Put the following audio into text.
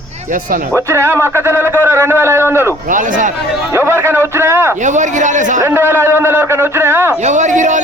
Yes అన్న. వచ్చినాయా మా అక్క చెల్లెలకి ఎవరు 2500? రాలే సార్. ఎవరికైనా వచ్చినాయా? ఎవరికి రాలే సార్. 2500 ఎవరికైనా వచ్చినాయా? ఎవరికి రాలే.